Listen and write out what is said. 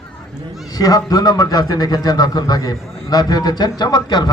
শিহাব 2 নম্বর jersey নিয়ে খেলছেন রক্ষণ ভাগে, লাফিয়ে উঠেছেন চমৎকার।